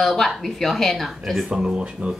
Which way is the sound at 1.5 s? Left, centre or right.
Centre.